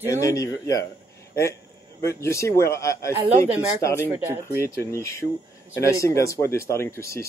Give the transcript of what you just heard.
And then, yeah. But you see where I think it's starting to create an issue, and I think that's what they're starting to see.